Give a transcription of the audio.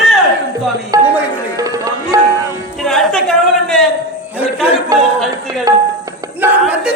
சுவாமி. உமைவழி. சுவாமி, இது அடுத்த காரணம் என்ன? எதற்காக அழைத்தீர்கள்? நான் வந்து.